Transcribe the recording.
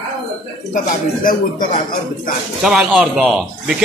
طبعا بيتلون تبع الأرض بتاعته. تبع الأرض. بكام؟